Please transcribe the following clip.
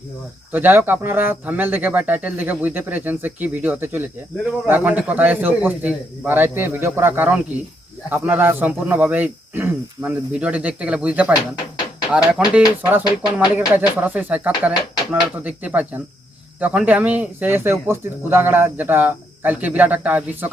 তো যাই হোক, আপনারা থাম্বনেল দেখে বা টাইটেল দেখে বুঝতে পেরেছেন সে কি ভিডিও হতে চলেছে বা এখনটি কোথায় এসে উপস্থিত বা রাইতে ভিডিও করার কারণ কি, আপনারা সম্পূর্ণভাবে মানে ভিডিওটি দেখতে গেলে বুঝতে পারবেন। আর এখনটি সরাসরি কোন মালিকের কাছে সরাসরি সাক্ষাৎকারে আপনারা তো দেখতে পাচ্ছেন। তখনটি আমি সে এসে উপস্থিত কুদাগাড়া, যেটা কালকে বিরাট একটা বিশ্বকাপ।